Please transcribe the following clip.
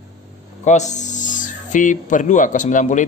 Cos V per 2, cos 90.